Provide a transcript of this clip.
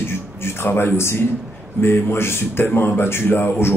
Du travail aussi. Mais moi, je suis tellement abattu là aujourd'hui.